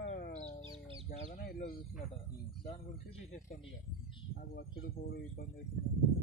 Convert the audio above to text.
జాగానే ఇల్లు చూస్తుందట, దాని గురించి తీసేస్తాను. ఇక నాకు వచ్చుడు పోడు ఇబ్బంది అవుతుందని.